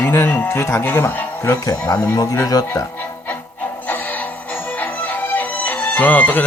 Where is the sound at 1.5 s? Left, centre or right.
Left.